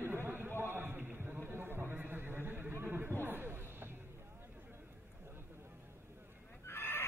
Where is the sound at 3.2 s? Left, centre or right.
Right.